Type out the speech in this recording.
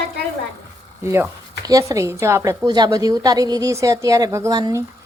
લ્યો કેસરી, જો આપણે પૂજા બધી ઉતારી લીધી છે અત્યારે ભગવાનની.